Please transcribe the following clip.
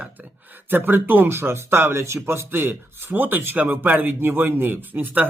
Це при тому, що ставлячи пости з фоточками в перві дні війни в інстаграмі.